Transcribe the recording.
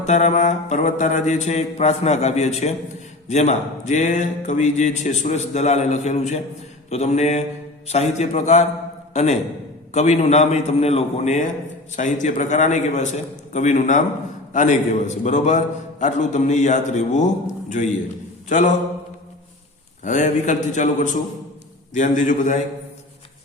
તારામાં પર્વત તારા જે છે એક પ્રાર્થના કાવ્ય છે, જેમાં જે કવિ જે છે સુરેશ દલાલે લખેલું છે. તો તમને સાહિત્ય પ્રકાર અને કવિનું નામ એ તમને લોકોને, સાહિત્ય પ્રકાર આને કહેવાશે, કવિનું નામ આને કહેવાશે, બરોબર? આટલું તમને યાદ રહેવું જોઈએ. ચલો, હવે વિકલ્પથી ચાલુ કરશું. ધ્યાન દેજો બધાય.